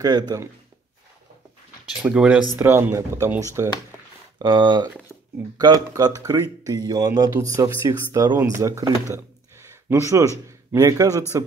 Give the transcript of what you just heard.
Какая-то, честно говоря, странная, потому что как открыть-то ее? Она тут со всех сторон закрыта. Ну что ж, мне кажется,